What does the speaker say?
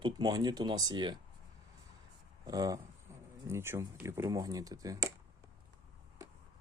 Тут магніт у нас є. Нічим і примагнітити.